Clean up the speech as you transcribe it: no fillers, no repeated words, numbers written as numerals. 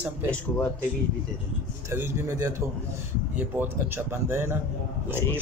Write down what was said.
पे। इसको बाद तवीज़ भी दे देते। तवीज़ भी मैं देता हूँ। ये बहुत अच्छा बंदा है ना।